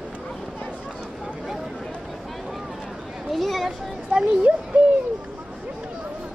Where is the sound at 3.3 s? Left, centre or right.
Centre.